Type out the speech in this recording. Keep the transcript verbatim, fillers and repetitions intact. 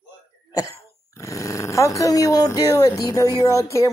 How come you won't do it? Do you know you're on camera?